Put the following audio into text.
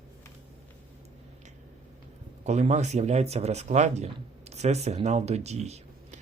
Коли маг з'являється в розкладі, це сигнал до дій.